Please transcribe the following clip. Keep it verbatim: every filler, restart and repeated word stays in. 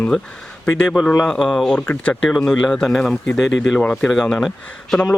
അപ്പോൾ ഇതേപോലുള്ള ഓർക്കിഡ് ചട്ടികളൊന്നും ഇല്ലാതെ തന്നെ നമുക്ക് ഇതേ രീതിയിൽ വളർത്തിയെടുക്കാവുന്നതാണ്. അപ്പോൾ നമ്മൾ.